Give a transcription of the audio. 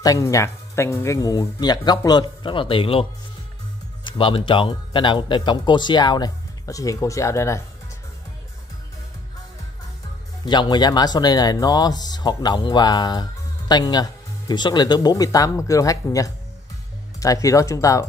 Tăng nhạc, tăng cái nguồn nhạc gốc lên rất là tiện luôn. Và mình chọn cái nào đây, cổng coaxial này, nó sẽ hiện coaxial đây này. Dòng giải mã Sony này nó hoạt động và tăng hiệu suất lên tới 48 kHz nha. Đây, khi đó chúng ta